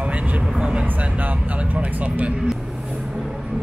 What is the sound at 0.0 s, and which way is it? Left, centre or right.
Vehicle, right.